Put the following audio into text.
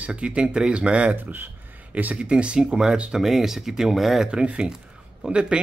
Esse aqui tem 3 metros, esse aqui tem 5 metros também, esse aqui tem 1 metro, enfim. Então depende.